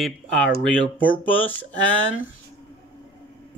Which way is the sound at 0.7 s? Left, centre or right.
Centre.